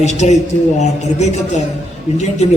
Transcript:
ಇಷ್ಟ ಇತ್ತು. ಆ ಬರಬೇಕಂತ ಇಂಡಿಯನ್ ಟೀಮ್.